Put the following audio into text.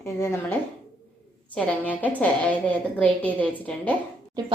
ഇത് നമ്മൾ ചിരങ്ങയൊക്കെ ഇത് ഗ്രേറ്റ് ചെയ്ത് വെച്ചിട്ടുണ്ട്. ഒരു